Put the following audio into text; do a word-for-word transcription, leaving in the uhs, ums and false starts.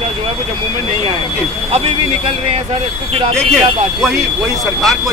जो है वो जम्मू में नहीं आएंगे, अभी भी निकल रहे हैं सर, तो फिर आपकी देखिए क्या बातचीत हुई? वही वही सरकार को।